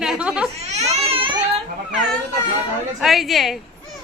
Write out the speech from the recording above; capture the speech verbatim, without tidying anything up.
ওই যে।